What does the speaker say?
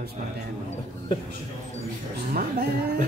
My bad. My bad.